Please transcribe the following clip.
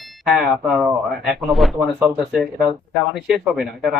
হ্যাঁ, আপনার এখনো বর্তমানে চলতেছে। এটা এটা মানে শেষ হবে না, এটা।